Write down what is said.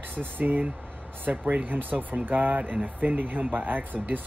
Sin, separating himself from God and offending him by acts of